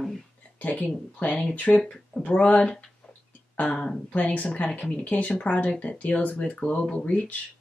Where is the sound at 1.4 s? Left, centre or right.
Left.